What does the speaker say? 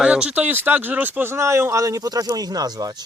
Znaczy to jest tak, że rozpoznają, ale nie potrafią ich nazwać.